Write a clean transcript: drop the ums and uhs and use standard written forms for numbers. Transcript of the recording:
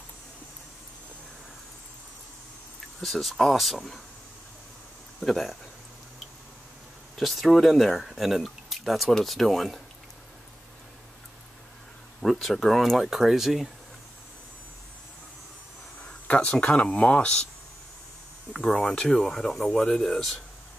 This is awesome. Look at that. Just threw it in there, and then that's what it's doing. Roots are growing like crazy. Got some kind of moss growing too. I don't know what it is.